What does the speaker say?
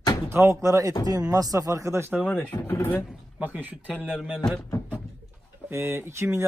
Bu tavuklara ettiğim masraf arkadaşlar var ya, şu kulübe. Bakın şu teller meller. 2 milyar.